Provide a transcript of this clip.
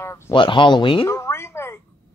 What, Halloween? The remake.